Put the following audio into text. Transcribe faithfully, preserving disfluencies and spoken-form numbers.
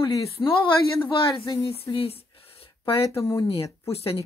И снова январь занеслись. Поэтому нет, пусть они.